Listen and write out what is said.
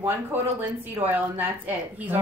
One coat of linseed oil and that's it. He's